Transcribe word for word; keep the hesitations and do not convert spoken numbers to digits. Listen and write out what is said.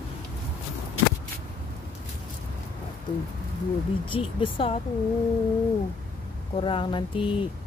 Tu dua biji besar tu. Korang nanti.